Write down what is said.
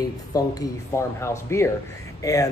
Funky farmhouse beer. And